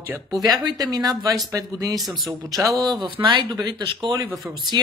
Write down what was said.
Повярвайте ми, над 25 години съм се обучавала в най-добрите школи в Русия.